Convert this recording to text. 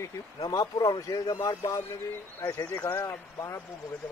ना माँ पुरानो से हमारे बाप ने भी ऐसे दिखाया बाना पूर्व के।